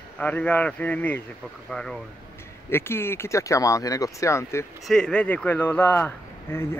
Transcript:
Arrivare a fine mese, poche parole. E chi ti ha chiamato? I negozianti? Sì, vedi quello là,